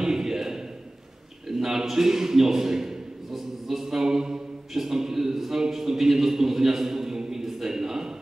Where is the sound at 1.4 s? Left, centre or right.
Centre.